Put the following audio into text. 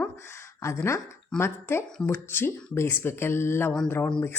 ಅದನ್ನು ಮತ್ತೆ ಮುಚ್ಚಿ ಬೇಯಿಸ್ಬೇಕು. ಎಲ್ಲ ಒಂದು ರೌಂಡ್ ಮಿಕ್ಸ್.